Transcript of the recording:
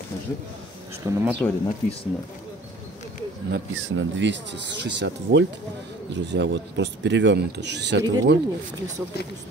Что на моторе написано 260 вольт. Друзья, вот просто перевернуто 60 вольт. Колесо в другую.